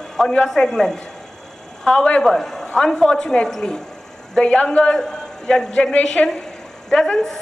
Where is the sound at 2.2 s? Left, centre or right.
Centre.